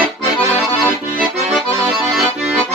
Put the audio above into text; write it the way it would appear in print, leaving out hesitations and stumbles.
(no speech)